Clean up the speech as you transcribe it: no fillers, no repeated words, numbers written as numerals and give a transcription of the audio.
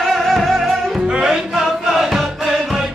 En Cafayate no hay.